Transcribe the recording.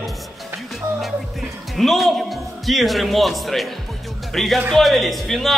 Ну, тигры-монстры, приготовились, финал.